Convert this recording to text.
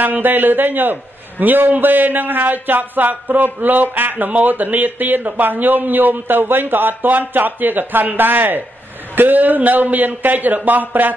ងទេ ឬទេញោម? ញោមវេនឹងហើយចប់សពគ្រប់ លោកអនុមោទនាទានរបស់ញោម ញោមទៅវិញក៏អត់ទាន់ចប់ជាកឋិនដែរ គឺនៅមានកិច្ចរបស់ព្រះ។